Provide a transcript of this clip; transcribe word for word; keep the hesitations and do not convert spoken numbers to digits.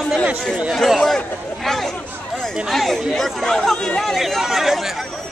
They're not sure yet. They're not sure yet.